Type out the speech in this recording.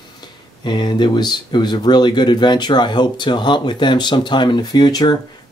And it was a really good adventure. I hope to hunt with them sometime in the future.